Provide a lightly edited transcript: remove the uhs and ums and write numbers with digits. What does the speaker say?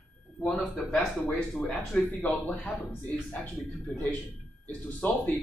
One of the best ways to actually figure out what happens is actually computation, is to solve the